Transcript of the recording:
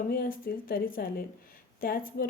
कमी असतील तरी चालेल. त्याचबरोबर.